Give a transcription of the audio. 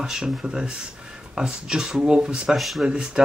Passion for this. I just love especially this.